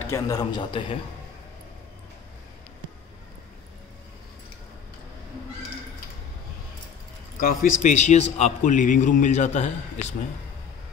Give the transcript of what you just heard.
के अंदर हम जाते हैं। काफ़ी स्पेशियस आपको लिविंग रूम मिल जाता है इसमें।